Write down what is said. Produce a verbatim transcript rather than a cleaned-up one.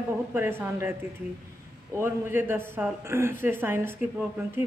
बहुत परेशान रहती थी और मुझे दस साल से साइनस की प्रॉब्लम थी।